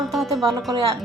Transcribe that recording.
হাতে ভালো করে।